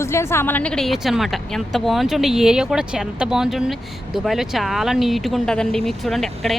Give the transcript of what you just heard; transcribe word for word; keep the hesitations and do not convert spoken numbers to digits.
లేని సామాన్లన్నీ ఇక్కడ వేయొచ్చు అనమాట. ఎంత బాగుంది చూడండి. ఈ ఏరియా కూడా ఎంత బాగుంది చూడండి. దుబాయ్లో చాలా నీట్గా ఉంటుందండి. మీకు చూడండి, ఎక్కడైనా.